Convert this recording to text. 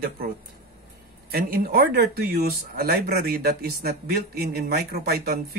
Adafruit. And in order to use a library that is not built in MicroPython